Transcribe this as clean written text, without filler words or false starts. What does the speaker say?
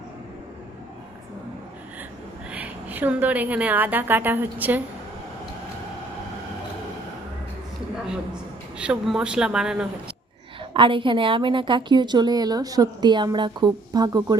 সুন্দর এখানে আদা কাটা হচ্ছে, সব মশলা বানানো হচ্ছে। আর এখানে আমেনা কাকিও চলে এলো। সত্যি আমরা খুব ভাগ্য করে।